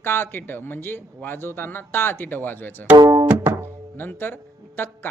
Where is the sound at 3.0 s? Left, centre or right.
Right.